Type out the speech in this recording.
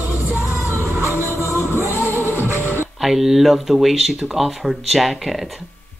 I love the way she took off her jacket.